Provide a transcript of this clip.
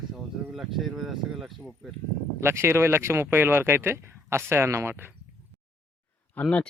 సంవత్సరం 1,20,000 వస్తుంది, 1,30,000. 1,20,000, 1,30,000 వరకు అయితే వస్తాయి అన్నమాట. అన్న.